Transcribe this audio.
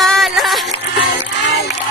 La.